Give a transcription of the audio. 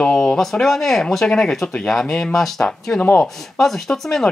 それはね、申し訳ないけど、ちょっとやめました。っていうのも、まず一つ目の